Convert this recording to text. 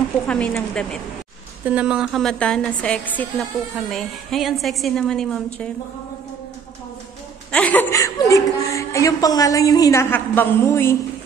Po kami ng damit. Ito na mga kamata, nasa exit na po kami. Ay, ang sexy naman ni Ma'am Chel. Hindi, ayun pa nga lang yung hinahakbang mo eh.